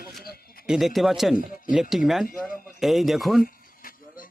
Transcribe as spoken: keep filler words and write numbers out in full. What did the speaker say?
এই দেখতে পাচ্ছেন ইলেকট্রিক ম্যান, এই দেখুন।